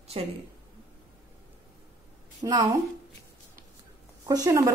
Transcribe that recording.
चलिए, now question number